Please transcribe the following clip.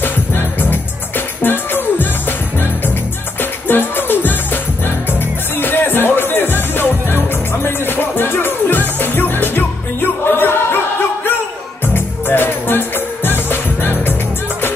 I see you dancing, all the dancers, you know what to do. I made this part for you, you, and you, and you, and you, and you, you, you, you. Bad boy.